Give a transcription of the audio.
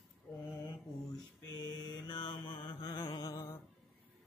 ॐ पुष्पे नमः।